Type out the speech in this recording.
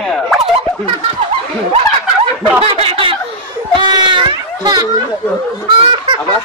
Apa?